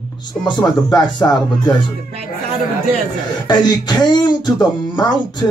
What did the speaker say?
Somebody, the backside of a desert. The backside of a desert. And he came to the mountain.